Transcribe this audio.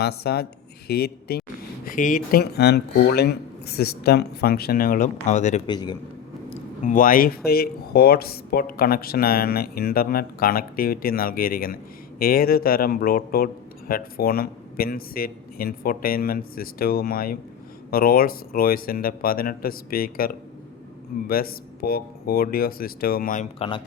Massage, heating and cooling system ഫംഗ്ഷനുകളും അവതരിപ്പിക്കും. Wifi hotspot കണക്ഷനായാണ് internet connectivity നൽകിയിരിക്കുന്നത്. ഏതു തരം ബ്ലൂടൂത്ത് ഹെഡ്ഫോണും പിൻ seat infotainment സിസ്റ്റവുമായും Rolls റോയ്സിന്റെ 18 speaker bespoke audio സിസ്റ്റവുമായും connect.